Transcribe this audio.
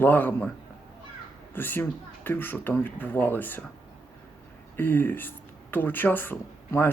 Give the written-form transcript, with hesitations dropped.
Гулагами, з усім тим, що там відбувалося. І з того часу майже.